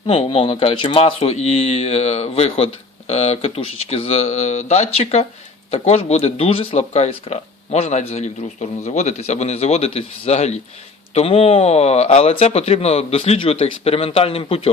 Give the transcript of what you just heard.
Ну, умовно кажучи, масу і виход катушечки з датчика, також буде дуже слабка іскра. Може навіть взагалі в другу сторону заводитись або не заводитись взагалі. Тому, але це потрібно досліджувати експериментальним путем.